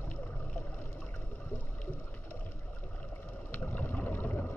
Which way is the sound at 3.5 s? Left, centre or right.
Left.